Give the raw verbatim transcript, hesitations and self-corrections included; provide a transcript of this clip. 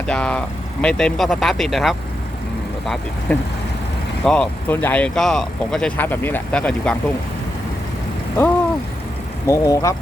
จะไม่เต็มก็สตาร์ทติดนะครับอืมสตาร์ทติด ก็ส่วนใหญ่ก็ผมก็ใช้ชาร์จแบบนี้แหละถ้าเกิดอยู่กลางทุ่ง เออ โมโหครับ